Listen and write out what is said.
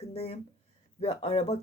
Farkındayım ve araba.